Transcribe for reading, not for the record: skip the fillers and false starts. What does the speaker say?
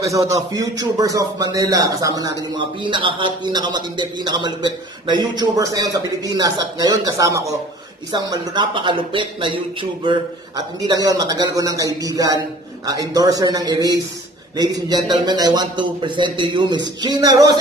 Episode of YouTubers of Manila. Kasama natin yung mga pinaka-hot, pinakamatindi, pinakamalupit na YouTubers ngayon sa Pilipinas. At ngayon kasama ko, isang napakalupit na YouTuber. At hindi lang yun, matagal ko ng kaibigan, endorser ng Erase. Ladies and gentlemen, I want to present to you Miss China Rose.